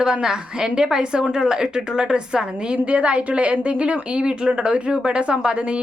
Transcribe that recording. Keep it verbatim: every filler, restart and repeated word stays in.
വന്ന എന്റെ പൈസ കൊണ്ടുള്ള ഇട്ടിട്ടുള്ള ഡ്രസ്സാണ്. നീ ഇന്റേതായിട്ടുള്ള എന്തെങ്കിലും ഈ വീട്ടിലുണ്ടോ? ഒരു രൂപയുടെ സമ്പാദ്യം നീ.